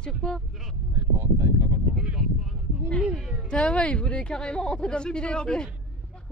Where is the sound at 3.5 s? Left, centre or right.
Left.